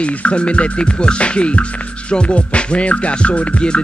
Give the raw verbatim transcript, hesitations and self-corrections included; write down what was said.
Claiming that they push keys. Strung off of grams, got sure to get it.